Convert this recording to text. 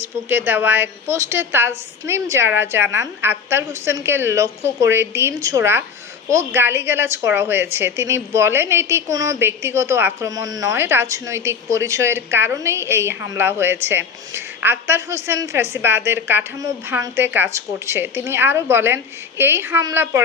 ফেসবুকে দেওয়া এক পোস্টে তাসনিম জারা জানান, আক্তার হোসেনকে লক্ষ্য করে ডিম ছোড়া ও গালিগালাজ করা হয়েছে। তিনি বলেন, এটি কোনো ব্যক্তিগত আক্রমণ নয়, রাজনৈতিক পরিচয়ের কারণেই এই হামলা হয়েছে। আক্তার হোসেন ফ্যাসিবাদের কাঠামো ভাঙতে কাজ করছে। তিনি আরও বলেন, এই হামলা।